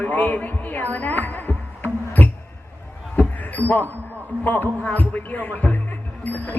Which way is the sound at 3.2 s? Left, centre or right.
Left.